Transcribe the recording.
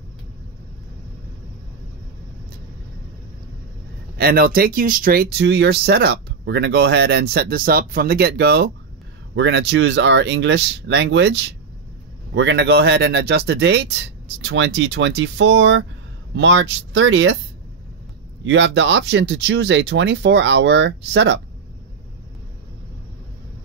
And it'll take you straight to your setup. We're going to go ahead and set this up from the get-go. We're going to choose our English language. We're going to go ahead and adjust the date. It's 2024, March 30th. You have the option to choose a 24-hour setup.